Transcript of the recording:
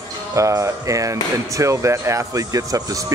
And until that athlete gets up to speed.